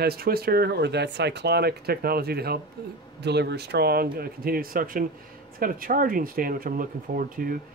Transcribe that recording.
Has Twister, or that cyclonic technology to help deliver strong, continuous suction. It's got a charging stand, which I'm looking forward to.